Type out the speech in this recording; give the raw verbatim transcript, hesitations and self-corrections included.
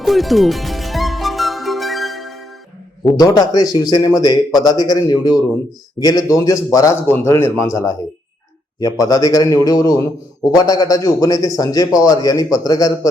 तूप. उद्धव ठाकरे शिवसेनेमध्ये पदाधिकारी निवडीवरून गेले दोन दिवस बराच गोंधळ निर्माण झाला आहे. या पदाधिकारी निवडीवरून उबाठा गटाचे उपनेते संजय पवार यांनी पत्रकार.